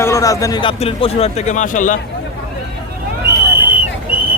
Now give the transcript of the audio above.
রাজধানীর গাবতলীর পশুরহাট থেকে মাশাআল্লাহ।